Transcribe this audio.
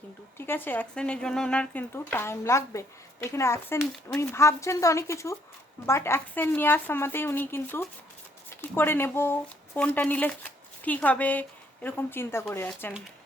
কিন্তু, ঠিক আছে? অ্যাকশনের জন্য ওনার কিন্তু টাইম লাগবে। এখানে অ্যাকশন উনি ভাবছেন তো অনেক কিছু, বাট অ্যাকশন নেওয়ার সময়তেই উনি কিন্তু কী করে নেব, কোনটা নিলে ঠিক হবে, এরকম চিন্তা করে যাচ্ছেন।